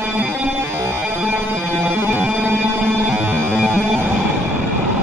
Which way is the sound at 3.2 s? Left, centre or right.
Right.